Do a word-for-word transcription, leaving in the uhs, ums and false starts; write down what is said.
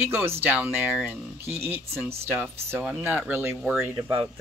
He goes down there and he eats and stuff, so I'm not really worried about